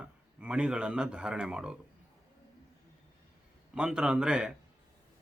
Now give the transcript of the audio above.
ಮಣಿಗಳನ್ನು ಧಾರಣೆ ಮಾಡೋದು. ಮಂತ್ರ ಅಂದರೆ.